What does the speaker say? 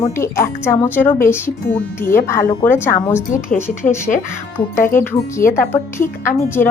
মোটামুটি এক চামচেরও বেশি পুর দিয়ে ভালো করে চামচ দিয়ে ঠেসে ঠেসে পুরটাকে ঢুকিয়ে তারপর ঠিক আমি।